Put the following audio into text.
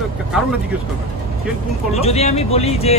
কারণটা জিজ্ঞেস করবেন, কে খুন করলো? যদি আমি বলি যে।